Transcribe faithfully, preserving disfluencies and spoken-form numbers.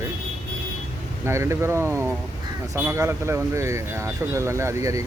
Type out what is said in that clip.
நாங்கள் ரெண்டு பேரும் சமகாலத்தில் வந்து அசோக் லேலண்டில் அதிகாரி.